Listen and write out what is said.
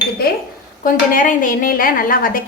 கொஞ்ச நேரம் இந்த எண்ணெயில் நல்லா வதக்கி.